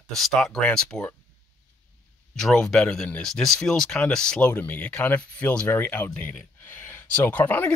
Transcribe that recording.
The stock Grand Sport drove better than this. This feels kind of slow to me. It kind of feels very outdated. So Carvonic